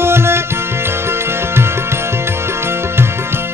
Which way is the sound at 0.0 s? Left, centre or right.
Right.